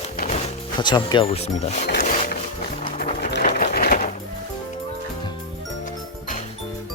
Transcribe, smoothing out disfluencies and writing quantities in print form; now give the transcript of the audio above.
같이 함께 하고 있습니다.